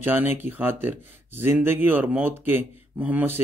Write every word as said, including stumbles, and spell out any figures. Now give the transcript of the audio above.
पहुंचाने की खातिर ज़िंदगी और मौत के मोहम्मद से।